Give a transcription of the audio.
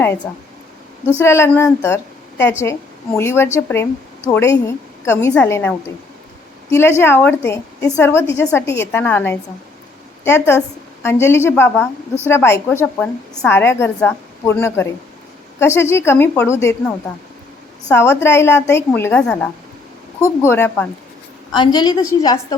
राहायचा. दुसऱ्या लग्नानंतर त्याचे मुलीवरचे प्रेम थोडेही कमी झाले नव्हते. तिला जे आवडते ते सर्व तिच्यासाठी येताना आणायचा. त्यातच अंजलीचे बाबा दुसऱ्या बायकोच्या पण साऱ्या गरजा पूर्ण करे. कशाचीही कमी पडू देत नव्हता. सावत्र आईला आता एक मुलगा झाला. खूप गोऱ्यापान. अंजली तशी जास्त.